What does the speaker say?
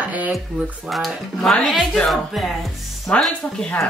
Egg looks like. My egg is the best. Mine looks like a ham.